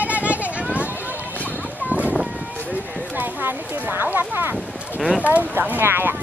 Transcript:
Này hai nó chưa đỡ lắm ha. Ừ. Tới cận ngày à.